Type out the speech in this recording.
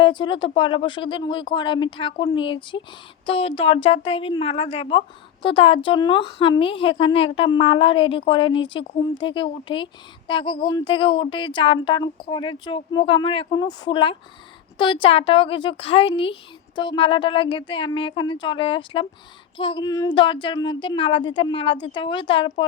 হয়েছিল। তো পয়লা বৈশাখের দিন ওই ঘরে আমি ঠাকুর নিয়েছি। তো দরজাতে আমি মালা দেব, তো তার জন্য আমি এখানে একটা মালা রেডি করে নিয়েছি ঘুম থেকে উঠেই। দেখো ঘুম থেকে উঠেই চান টান করে চোখ মুখ আমার এখনও ফুলা, তো চাটাও কিছু খাইনি। তো মালা টালা গেঁথে আমি এখানে চলে আসলাম দরজার মধ্যে মালা দিতে হয়। তারপর।